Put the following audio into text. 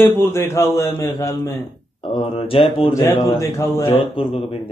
उदयपुर देखा हुआ है मेरे ख्याल में, और जयपुर देखा हुआ है, जोधपुर को कभी।